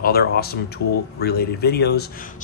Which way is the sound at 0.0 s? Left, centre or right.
Left.